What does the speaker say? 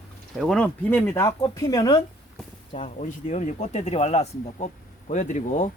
자, 요거는 비매입니다. 꽃 피면은 자, 온시디움 이제 꽃대들이 올라왔습니다. 꽃 보여드리고.